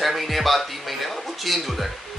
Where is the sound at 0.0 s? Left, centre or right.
Centre.